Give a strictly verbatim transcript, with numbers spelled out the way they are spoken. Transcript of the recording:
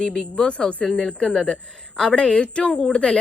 Big boss ഹൗസിൽ നിൽക്കുന്നത്. അവിടെ ഏറ്റവും കൂടുതൽ.